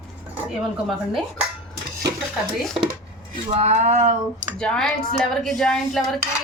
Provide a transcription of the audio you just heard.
ఏమనుకోమాకండి. Curry. Wow. Joints ఎవరికి, జాయింట్లు ఎవరికి?